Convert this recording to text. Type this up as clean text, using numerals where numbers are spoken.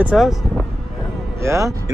House? Yeah?